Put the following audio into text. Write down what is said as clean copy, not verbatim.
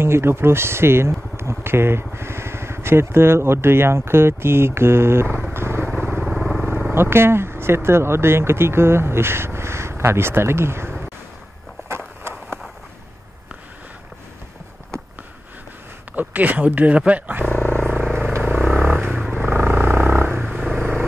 RM20. Okey, settle order yang ketiga. Okey, settle order yang ketiga. Ish, kali start lagi. Okey, order dapat.